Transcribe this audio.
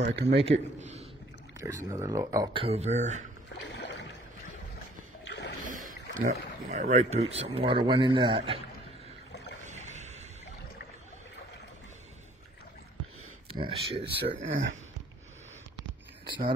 I can make it. There's another little alcove there. Yep, my right boot, some water went in that. Yeah, shit, so, yeah. It's not